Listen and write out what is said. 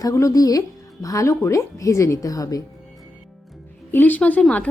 মাথাগুলো দিয়ে ভালো করে ভেজে নিতে হবে। ইলিশ মাছের মাথা।